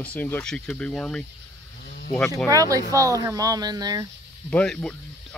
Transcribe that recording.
Seems like she could be wormy. We'll have plenty of She'll probably follow her mom in there. But